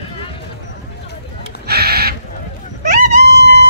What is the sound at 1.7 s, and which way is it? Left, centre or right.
Crow, right.